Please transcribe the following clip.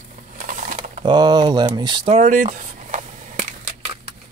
Let me start it.